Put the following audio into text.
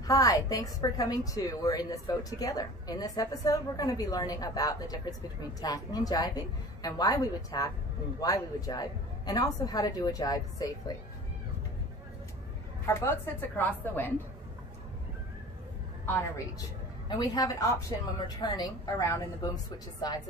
Hi, thanks for coming to We're in This Boat Together. In this episode, we're going to be learning about the difference between tacking and jibing, and why we would tack and why we would jibe, and also how to do a jibe safely. Our boat sits across the wind on a reach, and we have an option when we're turning around and the boom switches sides.